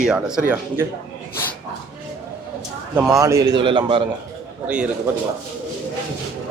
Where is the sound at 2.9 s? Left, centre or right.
Centre.